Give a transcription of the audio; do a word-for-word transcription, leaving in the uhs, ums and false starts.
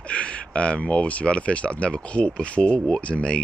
Um, obviously, we've had a fish that I've never caught before. What is amazing.